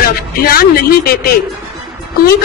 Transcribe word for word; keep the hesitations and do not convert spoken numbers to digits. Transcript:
तरफ ध्यान नहीं देते। कोई।